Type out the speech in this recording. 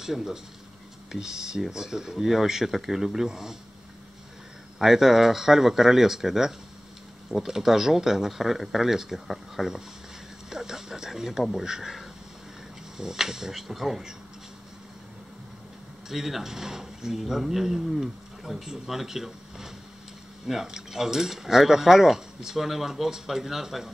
Всем даст. Писец. Вот это вот. Я вообще так ее люблю. А это хальва королевская, да? Вот та желтая, она королевская хальва. Да, мне побольше. Вот такая штука. How much? 3 dinar. 3 dinar? 1 kilo. 1 kilo. Yeah. А this? А это хальва? This one, one box, 5 dinar, 500.